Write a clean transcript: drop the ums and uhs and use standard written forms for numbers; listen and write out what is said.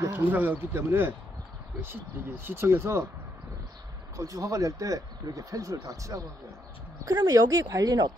경사가 없기 때문에 시청에서 건축 허가 낼 때 이렇게 펜스를 다 치라고 한 거예요. 그러면 여기 관리는 어떻게?